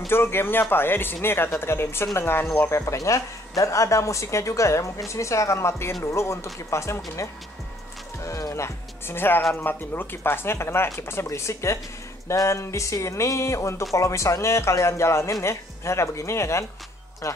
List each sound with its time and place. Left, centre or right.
0.1 s speech: left
2.8 s speech: left